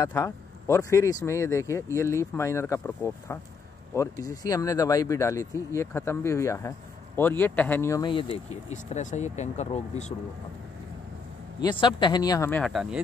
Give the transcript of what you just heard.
था। और फिर इसमें ये देखिए, ये लीफ माइनर का प्रकोप था और इसी हमने दवाई भी डाली थी, ये ख़त्म भी हुआ है। और ये टहनियों में ये देखिए इस तरह से ये कैंकर रोग भी शुरू होगा। ये सब टहनियाँ हमें हटानी है।